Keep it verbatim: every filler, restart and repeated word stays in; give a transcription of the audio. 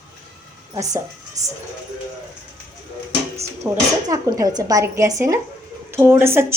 असं असं थोडंसं झाकून ठेवायचं. बारीक गॅस आहे ना, थोडंसं.